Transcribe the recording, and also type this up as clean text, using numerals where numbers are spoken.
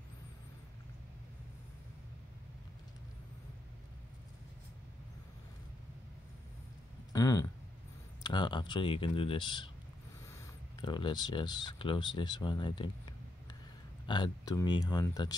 Actually, you can do this. So let's just close this one, I think. Add to Mihon Touch